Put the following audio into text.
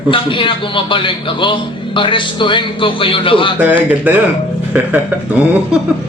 Tangina, kung mabalik ako, arestuhin ko kayo lahat. Puta, ganda yun.